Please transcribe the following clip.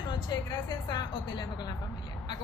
Noche gracias a Hoteleando con la Familia.